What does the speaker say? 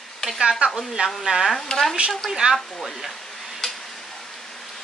Nagkataon lang na marami siyang pineapple.